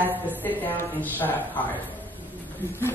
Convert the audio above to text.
The sit down and shut up card.